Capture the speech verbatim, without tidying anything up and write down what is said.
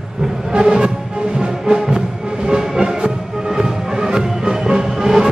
(no speech)